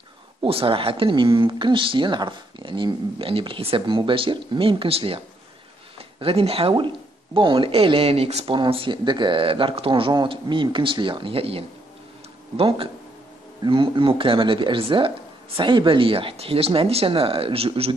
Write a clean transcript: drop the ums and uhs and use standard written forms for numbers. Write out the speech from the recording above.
وصراحة ما يمكنش ليا نعرف، يعني بالحساب المباشر ما يمكنش ليا. غادي نحاول، bon، ln، exponentielle، داك l'arctangente ما يمكنش ليا نهائيا. Donc المكامله باجزاء صعيبة ليا حيت ما عنديش أنا. Je.